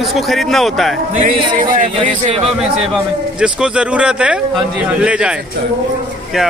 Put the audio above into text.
इसको खरीदना होता है? नहीं, सेवा में, सेवा में। जिसको जरूरत है हाँ जी, हाँ। ले जाए। क्या।